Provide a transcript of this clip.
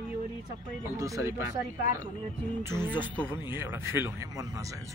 वरिपरि सबै दोसरी पार्क भनेर चिनिन्छ। जू जस्तो पनि एउटा फिल हुने मनमा चाहिँ।